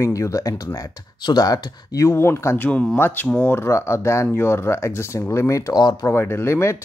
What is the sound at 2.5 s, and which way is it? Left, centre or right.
Speech, left.